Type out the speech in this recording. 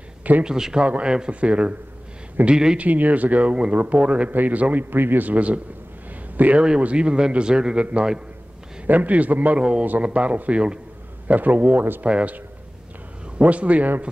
Came to the Chicago Amphitheater. Indeed, 18 years ago, when the reporter had paid his only previous visit, the area was even then deserted at night, empty as the mud holes on a battlefield after a war has passed. West of the